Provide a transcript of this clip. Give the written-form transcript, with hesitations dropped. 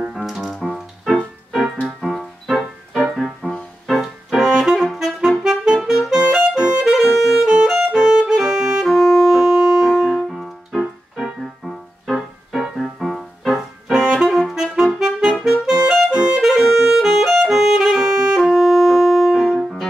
(no speech)